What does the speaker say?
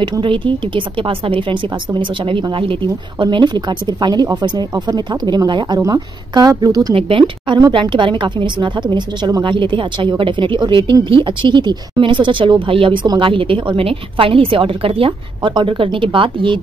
ढूंढ रही थी क्योंकि सबके पास था, मेरे फ्रेंड्स के पास, तो मैंने सोचा मैं भी मंगा ही लेती हूँ। और मैंने फ्लिपकार्ट से फिर फाइनली ऑफर में था तो मैंने मंगाया अरोमा का Bluetooth neckband. Aroma brand के बारे में काफ़ी मैंने सुना था, तो मैंने सोचा चलो मंगा ही लेते हैं, अच्छा ही होगा डेफिनेटली, और रेटिंग भी अच्छी ही थी। मैंने सोचा चलो भाई अब इसको मंगा ही लेते हैं, और मैंने फाइनली इसे ऑर्डर कर दिया। और ऑर्डर करने के बाद ये